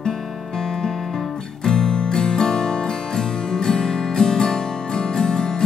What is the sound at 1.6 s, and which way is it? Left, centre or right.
Music, centre.